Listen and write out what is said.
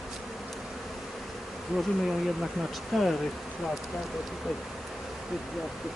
Złożymy ją jednak na czterech klatkach, bo tutaj tych gwiazdków.